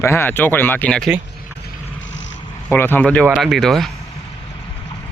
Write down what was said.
હા, ચોકડી માકી નાખી. ઓલો થાંભલો જેવા રાખી દીધો હે.